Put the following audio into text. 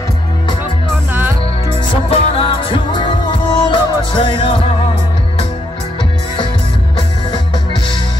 सपना ठुलो छैन।